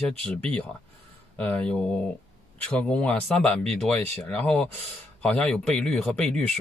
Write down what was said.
些纸币哈，有车工啊，三板币多一些，然后好像有贝绿和贝绿水。